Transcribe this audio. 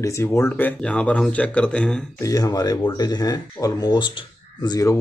DC volt पे। यहाँ पर हम चेक करते हैं तो ये हमारे वोल्टेज हैं ऑलमोस्ट 0।